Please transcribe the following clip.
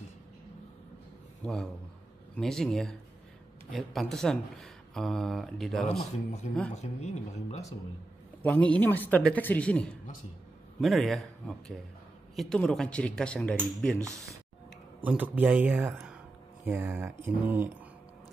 Wow, amazing ya. Ya pantesan di dalam makin ini makin berasa pokoknya. Wangi ini masih terdeteksi di sini. Masih. Bener ya? Oke. Itu merupakan ciri khas yang dari beans. Untuk biaya ya ini.